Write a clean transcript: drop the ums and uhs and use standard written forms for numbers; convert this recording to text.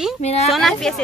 Mira, son las piezas.